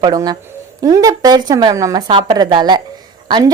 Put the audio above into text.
ஏற்படுங்க. இந்த பேரிச்சம்பழம் நம்ம சாப்பிட்றதால.